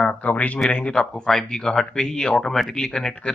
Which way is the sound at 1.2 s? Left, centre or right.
Centre.